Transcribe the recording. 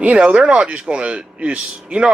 You know, they're not just going to just, you're not